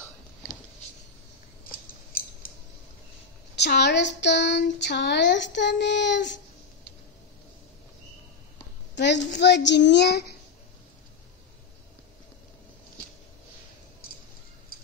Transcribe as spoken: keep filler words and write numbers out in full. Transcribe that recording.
Charleston, Charleston is West Virginia.